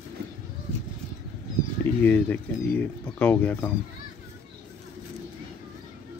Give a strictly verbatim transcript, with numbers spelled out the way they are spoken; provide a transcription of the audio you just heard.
ये देखें, ये पक्का हो गया काम।